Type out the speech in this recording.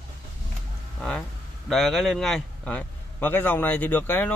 Đấy, đề cái lên ngay. Đấy. Và cái dòng này thì được cái nó.